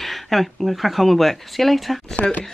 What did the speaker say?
Anyway, I'm going to crack on with work. See you later. So